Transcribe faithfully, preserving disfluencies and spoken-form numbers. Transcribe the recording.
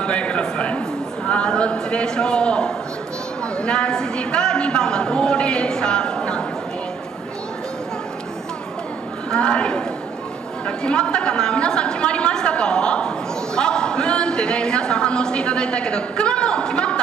えください。さあ、どっちでしょう。避難指示かにばんは高齢者なんですね。はい、決まったかな。皆さん決まりましたか。あ、うーんってね、皆さん反応していただいたけど、くまモン決まった。